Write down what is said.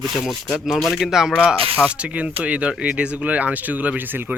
চমৎকার। নর্মালি কিন্তু আমরা ফার্স্টে কিন্তু এই ড্রেসগুলো আনস্টিচগুলো বেশি সেল করি।